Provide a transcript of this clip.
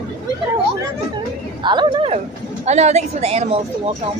We can walk on them? I don't know. I know, I think it's for the animals to walk on.